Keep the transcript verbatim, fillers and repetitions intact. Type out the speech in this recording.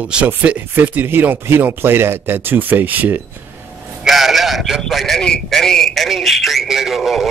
So fifty, he don't he don't play that that Two Face shit. Nah, nah. Just like any any any street nigga or,